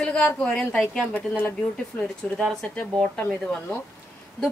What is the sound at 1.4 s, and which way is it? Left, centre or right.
Speech, left.